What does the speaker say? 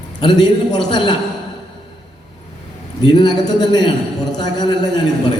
അത് ദീനിന് പുറത്തല്ല, ദീനിനകത്ത് തന്നെയാണ്, പുറത്താക്കാനല്ല ഞാനിത് പറയുന്നത്.